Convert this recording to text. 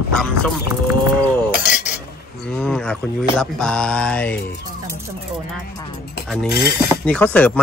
ตำส้มโอ คุณยุ้ยรับไป ตำส้มโอน่าทาน อันนี้นี่เขาเสิร์ฟมา